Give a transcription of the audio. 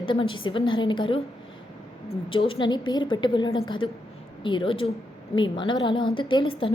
పెద్ద మనిషి శివనారాయణ గారు, జోష్నని పేరు పెట్టి పిలవడం కాదు, ఈరోజు మీ మనవరాలు అంత తేలుస్తాను.